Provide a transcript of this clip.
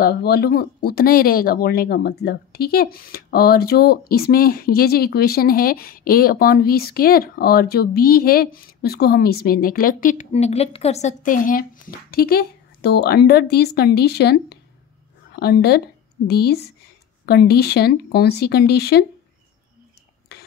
Volume उतना ही रहेगा बोलने का मतलब, ठीक है। और जो इसमें ये जो इक्वेशन है ए upon we square और जो बी है उसको हम इसमें नेग्लेक्ट कर सकते हैं, ठीक है। तो under these condition, कौन सी कंडीशन?